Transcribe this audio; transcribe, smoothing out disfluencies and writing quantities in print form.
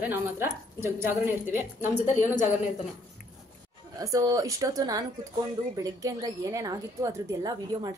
ನಾವು ಮಾತ್ರ ಜಾಗರಣೆ ಇರ್ತೀವಿ. ನಮ್ಮ ಜೊತೆ ಏನೋ ಜಾಗರಣೆ ಇರ್ತಾನೆ. ಸೊ ಇಷ್ಟೊತ್ತು ನಾನು ಕುತ್ಕೊಂಡು ಬೆಳಗ್ಗೆಯಿಂದ ಏನೇನಾಗಿತ್ತು ಅದ್ರದ್ದೆಲ್ಲ ವೀಡಿಯೋ.